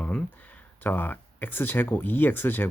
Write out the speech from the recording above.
자, x제곱, 2x제곱.